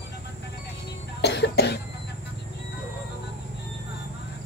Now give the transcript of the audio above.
(no speech)